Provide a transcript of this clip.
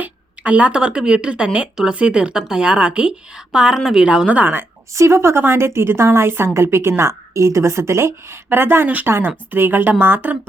അല്ലാത്തവർക്ക് വീട്ടിൽ തന്നെ തുളസി തീർത്ഥം തയ്യാറാക്കി പാരണ വീടാവുന്നതാണ്. ശിവഭഗവാന്റെ തിരുനാളായി സങ്കല്പിക്കുന്ന ഈ ദിവസത്തിലെ വ്രതാനുഷ്ഠാനം സ്ത്രീകളുടെ മാത്രം.